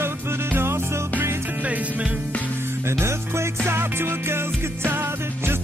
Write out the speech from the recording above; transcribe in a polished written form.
But it also breeds debasement. And earthquakes out to a girl's guitar that just.